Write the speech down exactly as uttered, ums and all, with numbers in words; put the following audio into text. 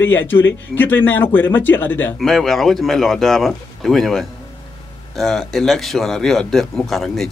I Acholi kite ineno kwede macek adada. Me wek awaci me lok ada ba iwinyo we uh, election aryo adek mukato angec.